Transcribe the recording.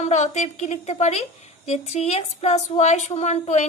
আমরা অতএব কি লিখতে পারি যে 3x plus Y সমান 20।